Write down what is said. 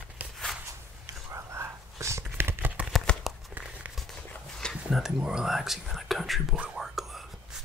Relax. Nothing more relaxing than a country boy work glove.